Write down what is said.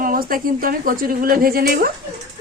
অবস্থায় কিন্তু আমি কচুরিগুলো ভেজে নেব।